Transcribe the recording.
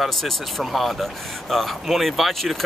Assistance from Honda. I want to invite you to come.